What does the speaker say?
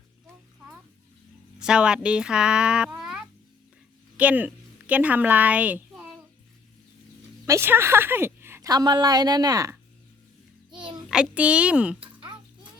สวัสดีครับ เก้น เก้นทำอะไร ไม่ใช่ ทำอะไรนั่นน่ะ ไอติม